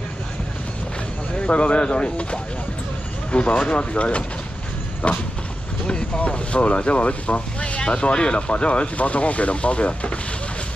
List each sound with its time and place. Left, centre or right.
1.4 s speech: left